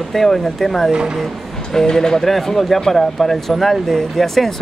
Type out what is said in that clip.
En el tema de la Ecuatoriana de Fútbol ya para el zonal de ascenso.